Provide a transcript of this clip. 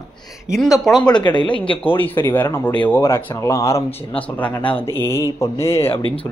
இந்த புலம்பலுக்கு இடையில இங்கே கோடீஸ்வரி வேற நம்மளுடைய ஓவர் ஆக்ஷன் எல்லாம் ஆரம்பிச்சு என்ன சொல்கிறாங்கன்னா வந்து ஏய் பொண்ணு அப்படின்னு சொல்லி.